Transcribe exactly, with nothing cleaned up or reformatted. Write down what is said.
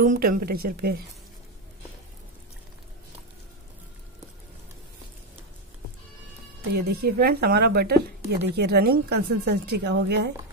Room temperature पे। तो ये देखिए फ्रेंड्स, हमारा बटर ये देखिए रनिंग कंसिस्टेंसी का हो गया है।